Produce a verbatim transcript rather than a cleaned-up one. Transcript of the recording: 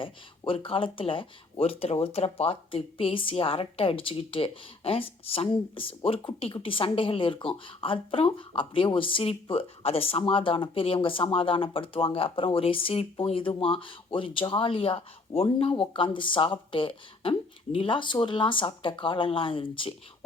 ஒரு காலத்தில் ஒருத்தரை ஒருத்தரை பார்த்து பேசி அரட்டை அடிச்சுக்கிட்டு சண் ஒரு குட்டி குட்டி சண்டைகள் இருக்கும். அப்புறம் அப்படியே ஒரு சிரிப்பு, அதை சமாதானம் பெரியவங்க சமாதானப்படுத்துவாங்க. அப்புறம் ஒரே சிரிப்பும் இதுமா ஒரு ஜாலியாக ஒன்றா உக்காந்து சாப்பிட்டு நிலா சோறுலாம் சாப்பிட்ட காலம்லாம் இருந்துச்சு.